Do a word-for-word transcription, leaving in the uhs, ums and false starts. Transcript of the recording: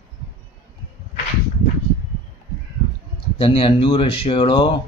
தென் new ரேஷியோவில்.